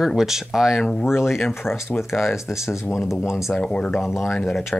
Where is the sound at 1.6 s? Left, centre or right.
Centre.